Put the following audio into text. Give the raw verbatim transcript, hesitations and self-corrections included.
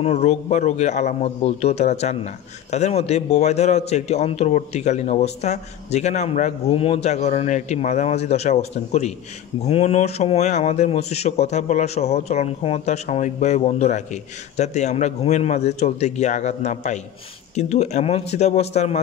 কোনো রোগ বা রোগের আলামত বলতেও তারা চান না। তাদের মধ্যে বোবায় ধরা হচ্ছে একটি অন্তর্বর্তীকালীন অবস্থা, যেখানে আমরা ঘুম ও জাগরণের একটি মাঝামাঝি দশায় অবস্থান করি। ঘুমানোর সময় আমাদের মস্তিষ্ক কথা বলা সহ চলন ক্ষমতা সাময়িকভাবে বন্ধ রাখে, যাতে আমরা ঘুমের মাঝে চলতে গিয়ে আঘাত না পাই। কিন্তু এমন স্থিতাবস্থার।